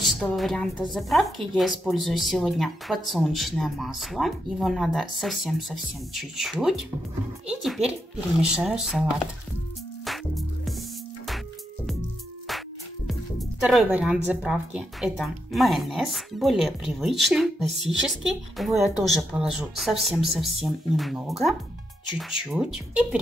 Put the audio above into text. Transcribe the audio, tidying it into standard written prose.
Варианта заправки я использую сегодня подсолнечное масло. Его надо совсем-совсем чуть-чуть. И теперь перемешаю салат. Второй вариант заправки — это майонез, более привычный, классический. Его я тоже положу совсем-совсем немного, чуть-чуть. И